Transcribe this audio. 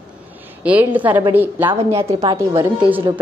ఏళ్లు తరబడి లావణ్య త్రిపాఠి, వరుణ్ తేజ్లు.